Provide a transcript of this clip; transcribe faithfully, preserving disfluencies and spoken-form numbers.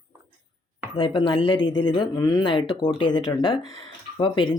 അതാ നല്ല രീതിയിൽ ഇത് നന്നായിട്ട് കോട്ട് ചെയ്തിട്ടുണ്ട്. അപ്പോൾ പെരും.